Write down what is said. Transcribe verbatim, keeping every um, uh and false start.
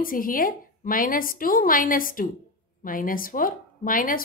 See here, minus two minus two minus four minus.